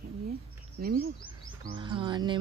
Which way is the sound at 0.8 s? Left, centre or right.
Right.